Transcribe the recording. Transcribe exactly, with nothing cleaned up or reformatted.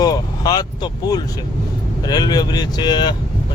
હાથ તો પુલ છે, રેલવે બ્રિજ છે.